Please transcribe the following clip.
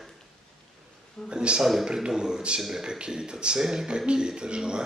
Они сами придумывают себе какие-то цели, какие-то желания.